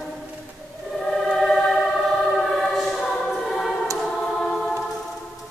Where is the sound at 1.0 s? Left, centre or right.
Centre.